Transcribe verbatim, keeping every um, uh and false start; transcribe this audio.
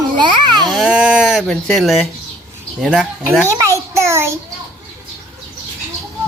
เลย เอ้ยเป็นเส้นเลย เดี๋ยวนะ อัน เดี๋ยวนะ นี้ใบเตย